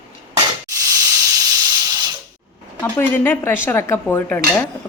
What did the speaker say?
അപ്പോൾ ഇതിന്റെ പ്രഷറൊക്കെ പോയിട്ടുണ്ട്. അപ്പോൾ